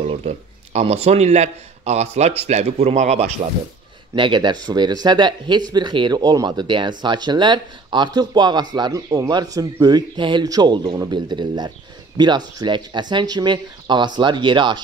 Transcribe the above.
Olurdu. Amma son illər ağaclar kütləvi qurumağa başladı. Nə qədər su verilsə də heç bir xeyri olmadı deyən sakinlər artıq bu ağacların onlar üçün böyük təhlükə olduğunu bildirirlər. Biraz külək əsən kimi ağaclar yerə aşır.